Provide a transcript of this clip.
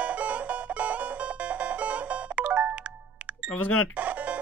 I was gonna.